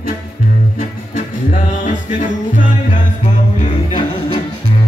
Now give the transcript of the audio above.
Las que tú bailas, Paulina.